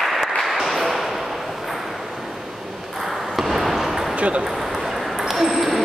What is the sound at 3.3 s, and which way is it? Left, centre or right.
Basketball bounce, centre.